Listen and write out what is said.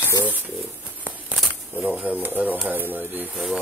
Stuff, but I don't have an ID. I